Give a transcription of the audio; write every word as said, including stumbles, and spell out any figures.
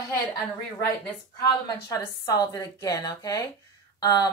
Ahead and rewrite this problem and try to solve it again, okay? Um,